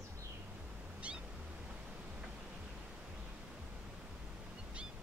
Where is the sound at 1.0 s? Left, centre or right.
Centre.